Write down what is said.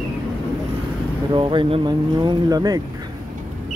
Pero okay naman yung lamig.